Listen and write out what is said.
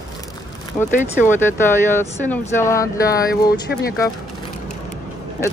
Вот эти вот, это я сыну взяла для его учебников.